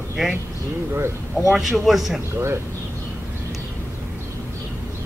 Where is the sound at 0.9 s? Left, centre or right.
Right.